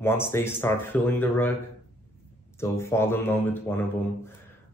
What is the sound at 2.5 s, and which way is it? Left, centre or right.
Speech, centre.